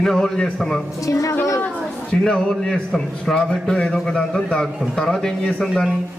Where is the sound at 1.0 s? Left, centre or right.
Left.